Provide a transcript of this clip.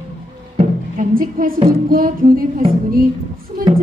당직 파수군과 교대 파수군이 숨은.